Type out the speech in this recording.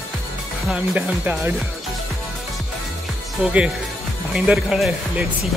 I am damn tired. Okay, Bhayandar खड़ा है, let's see.